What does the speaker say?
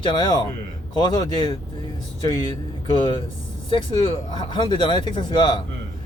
있잖아요. 예. 거기서 이제 저기 그 섹스 하는 데잖아요, 텍사스가. 예.